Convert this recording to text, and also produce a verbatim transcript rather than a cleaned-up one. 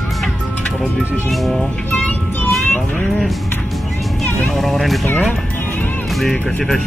Tradisi semua rame, dan orang-orang di tengah dikasih face.